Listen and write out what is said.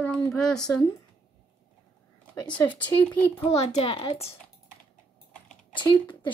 Wrong person. Wait, so if two people are dead, the